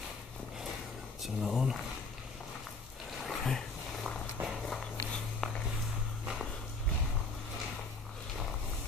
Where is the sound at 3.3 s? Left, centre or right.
Centre.